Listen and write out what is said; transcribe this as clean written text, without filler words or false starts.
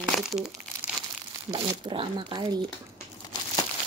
Gitu. Mbaknya tuh ramah kali.